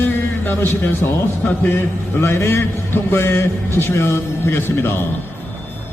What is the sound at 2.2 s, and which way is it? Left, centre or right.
A man's voice, left.